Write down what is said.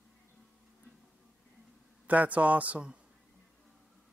That's awesome.